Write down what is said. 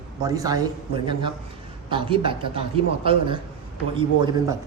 Body size เหมือนกันครับ ต่างที่แบตกับต่างที่มอเตอร์นะ ตัว Evo จะเป็นแบต